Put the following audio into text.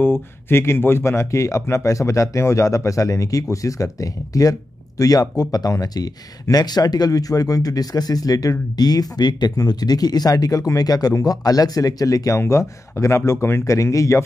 Fake invoice बना के अपना पैसा बचाते हैं और ज़्यादा पैसा लेने की कोशिश करते हैं। क्लियर? तो ये आपको पता होना चाहिए। Next article which we are going to discuss is related deep fake technology. देखिए इस आर्टिकल को मैं क्या करूंगा, अलग से लेक्चर लेके आऊंगा, अगर आप लोग कमेंट करेंगे या।